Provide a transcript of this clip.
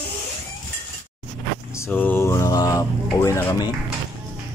So, naka-uwi na kami.